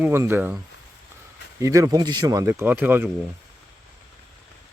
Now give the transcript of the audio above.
건데 이대로 봉지 씌우면 안 될 것 같아 가지고.